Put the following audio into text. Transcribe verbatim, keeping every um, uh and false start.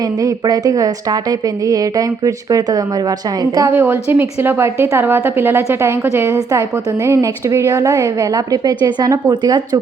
ఇప్పుడైతే స్టార్ట్ అయిపోయింది. ఏ టైంకి విడిచిపెడుతుందో మరి వర్షం. ఇంకా అవి ఒలిచి మిక్సీలో పట్టి తర్వాత పిల్లలు వచ్చే టైంకు చేసేస్తే అయిపోతుంది. నేను నెక్స్ట్ వీడియోలో ఎలా ప్రిపేర్ చేశానో పూర్తిగా చూ.